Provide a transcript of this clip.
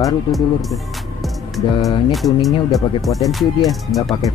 Baru tuh dulur tuh. Udah, ini tuningnya udah pakai potensio dia, nggak pakai.